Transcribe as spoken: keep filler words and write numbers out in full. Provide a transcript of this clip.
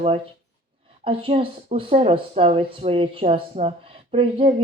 А час усе розставить своєчасно. Прийде.